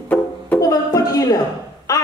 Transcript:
Woman, what do you know?